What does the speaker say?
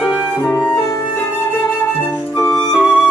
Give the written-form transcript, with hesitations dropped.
(no speech)